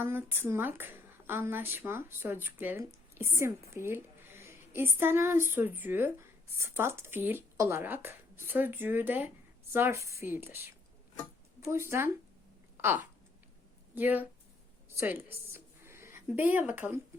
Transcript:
Anlatılmak, anlaşma sözcüklerin isim fiil, istenen sözcüğü sıfat fiil olarak, sözcüğü de zarf fiildir. Bu yüzden A. Y söyleriz. B'ye bakalım.